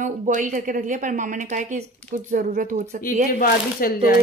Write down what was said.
Boil करके रख लिया, पर मामा ने कहा कि कुछ जरूरत हो सकती है, बाद भी चल तो।